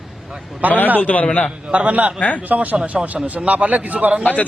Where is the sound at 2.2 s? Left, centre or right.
Left.